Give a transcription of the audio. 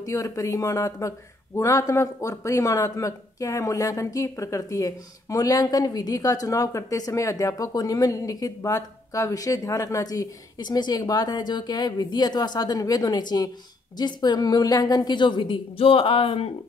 और परिमाणात्मक, गुणात्मक और परिमाणात्मक क्या है, मूल्यांकन की प्रकृति है। मूल्यांकन विधि का चुनाव करते समय अध्यापक को निम्नलिखित बात का विशेष ध्यान रखना चाहिए। इसमें से एक बात है जो क्या है, विधि अथवा साधन वेद होने चाहिए। जिस मूल्यांकन की जो विधि जो